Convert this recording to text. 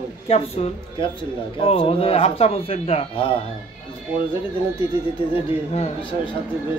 Capsule. Capsule না, ও half চামচেরটা। হ্যাঁ হ্যাঁ, পরে যেটি দিলেন তিতি তিতি যেটি সাথে।